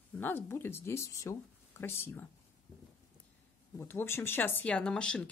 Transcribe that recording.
У нас будет здесь все красиво. Вот, в общем, сейчас я на машинке.